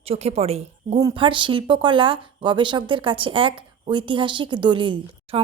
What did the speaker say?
চোখে পড়ে। গুম্ফার শিল্পকলা গবেষকদের কাছে এক ঐতিহাসিক দলিল।